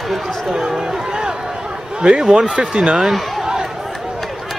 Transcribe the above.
Maybe 159.